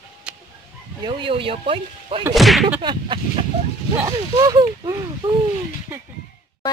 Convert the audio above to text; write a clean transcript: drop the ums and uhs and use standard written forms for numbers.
Yo, yo, yo, point, point.